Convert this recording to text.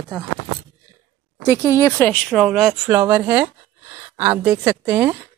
था। देखिए ये फ्रेश फ्लावर है, आप देख सकते हैं।